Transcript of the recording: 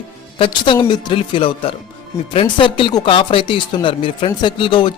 ఖచ్చితంగా మీరు thrill feel అవుతారు. మీ ఫ్రెండ్ సర్కిల్కి ఒక ఆఫర్ అయితే ఇస్తున్నారు. మీరు ఫ్రెండ్ సర్కిల్గా.